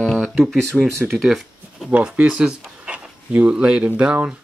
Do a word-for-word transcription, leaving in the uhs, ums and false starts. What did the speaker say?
Two-piece swimsuit, you have both pieces. You lay them down.